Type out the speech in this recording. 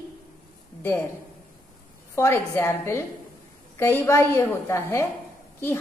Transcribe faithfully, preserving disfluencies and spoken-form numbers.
There. For example, कई बार ये होता है कि।